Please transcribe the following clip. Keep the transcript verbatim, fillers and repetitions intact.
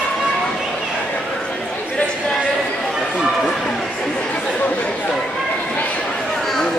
I think.